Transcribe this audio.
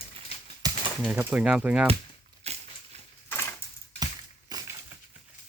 นี่ครับสวยงามสวยงาม